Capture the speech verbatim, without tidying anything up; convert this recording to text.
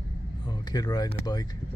Oh, a kid riding a bike.